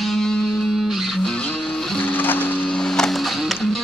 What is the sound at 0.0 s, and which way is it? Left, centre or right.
Music, centre.